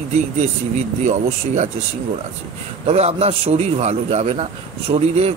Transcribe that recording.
দিক দিয়ে শ্রীবৃদ্ধি অবশ্যই আছে সিংহ রাশি। তবে আপনার শরীর ভালো যাবে না, শরীরে।